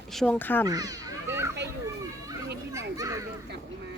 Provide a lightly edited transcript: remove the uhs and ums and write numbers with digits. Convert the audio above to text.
ช่วงค่ำ เดินไปอยู่เห็นพี่หน่อยก็เลยเดินกลับมา